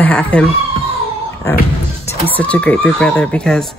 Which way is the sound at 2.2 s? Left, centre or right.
Centre.